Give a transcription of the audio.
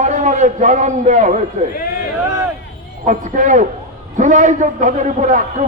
বারে বারে জানান দেওয়া হয়েছে। আজকেও জুলাই যোদ্ধাদের উপরে আক্রমণ।